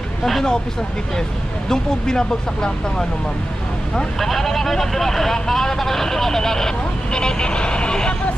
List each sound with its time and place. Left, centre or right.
0.2 s speech: centre
1.7 s speech: centre
4.2 s speech: centre; by 8.1 s left